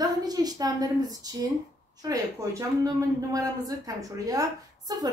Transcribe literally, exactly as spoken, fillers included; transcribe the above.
Daha nice işlemlerimiz için şuraya koyacağım numaramızı tam şuraya. sıfır.